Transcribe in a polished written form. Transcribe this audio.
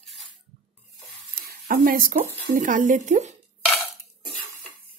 अब मैं इसको निकाल लेती हूँ।